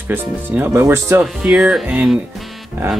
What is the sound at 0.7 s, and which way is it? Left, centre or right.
Speech, right.